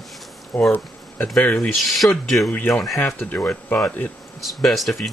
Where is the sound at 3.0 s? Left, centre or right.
Left.